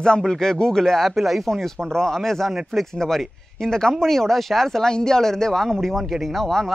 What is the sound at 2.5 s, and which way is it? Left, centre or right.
Speech, centre.